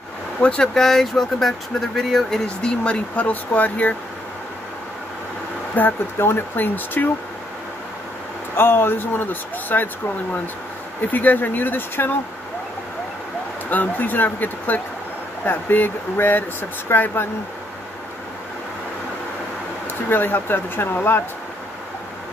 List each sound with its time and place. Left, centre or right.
0.4 s speech: centre
2.4 s speech: centre
5.8 s speech: left
8.5 s speech: left
11.1 s speech: left
13.7 s speech: left
20.1 s speech: left